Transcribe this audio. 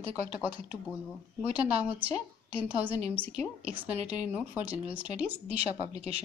কয়েকটা কথা একটু বলবো। বইটার নাম হচ্ছে 10,000 MCQ Explanatory Note for General Studies, Disha Publication.